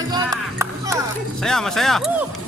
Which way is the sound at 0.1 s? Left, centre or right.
Centre.